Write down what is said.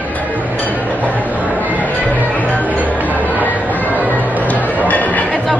It's